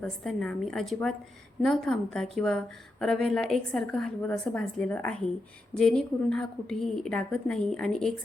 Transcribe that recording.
असताना मी अजिबात न थांबता किंवा रव्याला एकसारखं हलवत असं भाजलेलं आहे, जेणेकरून हा कुठेही डागत नाही आणि एक.